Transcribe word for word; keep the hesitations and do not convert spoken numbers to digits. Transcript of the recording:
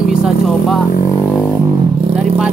Bisa coba daripada.